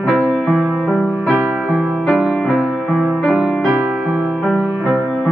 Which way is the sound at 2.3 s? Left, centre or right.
Centre.